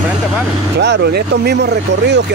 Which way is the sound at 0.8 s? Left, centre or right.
Right.